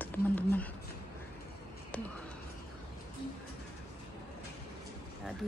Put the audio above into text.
Teman-teman. Tuh. Di